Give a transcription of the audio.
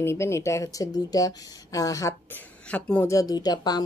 নেবেন। এটা হচ্ছে দুইটা হাত মোজা, দুইটা পা।